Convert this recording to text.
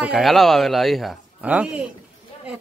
Porque allá la va a ver la hija. ¿Ah? Sí.